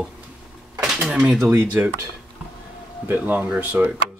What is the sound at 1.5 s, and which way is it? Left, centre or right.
Speech, right.